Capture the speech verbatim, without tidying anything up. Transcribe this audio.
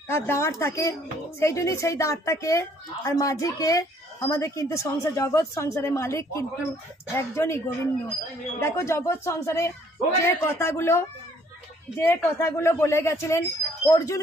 তার দাঁড় থাকে, সেই জন্যই সেই দাঁড়টাকে আর মাঝিকে আমাদের কিন্তু সংসার, জগৎ সংসারের মালিক কিন্তু একজনই গোবিন্দ। দেখো জগৎ সংসারে যে কথাগুলো যে কথাগুলো বলে গেছিলেন অর্জুন।